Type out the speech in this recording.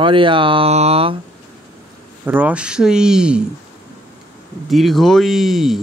আ, হ্রস্ব ই, দীর্ঘ ই।